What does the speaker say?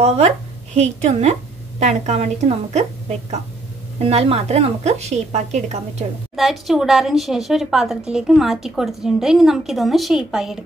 Over heat ഒന്ന് തണുക്കാൻ വേണ്ടിയിട്ട് നമുക്ക് വെക്കാം. എന്നാൽ മാത്രമേ നമുക്ക് ഷേപ്പാക്കി എടുക്കാൻ പറ്റുള്ളൂ. അതായത് ചൂടാറിന് ശേഷം ഒരു പാത്രത്തിലേക്ക് മാറ്റി കൊടുത്തിട്ടുണ്ട്. ഇനി നമുക്കിതൊന്ന് ഷേപ്പായി എടുക്കാം.